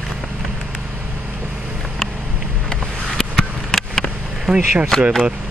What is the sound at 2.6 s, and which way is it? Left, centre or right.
Vehicle, centre.